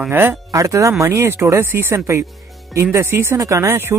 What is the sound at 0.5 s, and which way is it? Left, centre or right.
Speech, right.